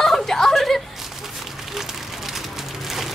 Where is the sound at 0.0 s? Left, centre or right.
Centre.